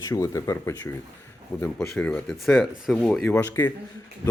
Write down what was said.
Чули, тепер почують. Будемо поширювати. Це село Івашки.